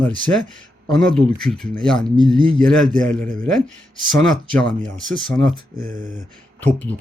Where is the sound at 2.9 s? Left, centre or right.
Right.